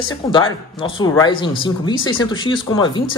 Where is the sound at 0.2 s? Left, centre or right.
Centre.